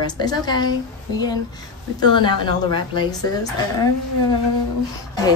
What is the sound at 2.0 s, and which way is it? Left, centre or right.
Speech, centre.